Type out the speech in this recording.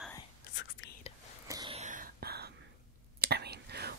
I succeed. Um, I mean,